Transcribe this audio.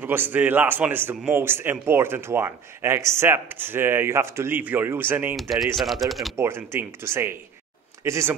Because the last one is the most important one. Except you have to leave your username, there is another important thing to say. It is